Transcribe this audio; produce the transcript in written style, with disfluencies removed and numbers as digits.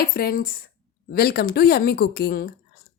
Hi friends, welcome to Yummy Cooking.